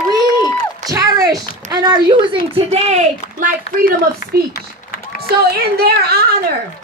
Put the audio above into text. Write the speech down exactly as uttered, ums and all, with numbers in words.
We cherish and are using today, like freedom of speech. So in their honor,